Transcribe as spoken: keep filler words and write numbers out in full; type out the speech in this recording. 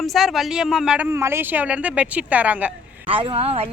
Sir, Valliamma madam மலேசியாவிலேருந்து bedsheet தராங்க. அதுவும்.